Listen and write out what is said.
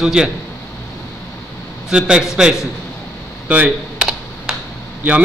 键？是 Backspace，对。有。